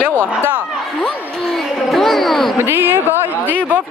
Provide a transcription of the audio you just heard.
Låta. Men det är ju bara.